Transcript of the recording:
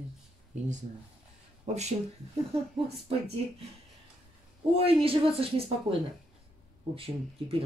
Я не знаю. В общем, господи. Ой, не живется ж мне спокойно. В общем, теперь.